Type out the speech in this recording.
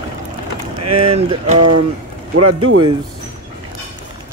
And what I do is,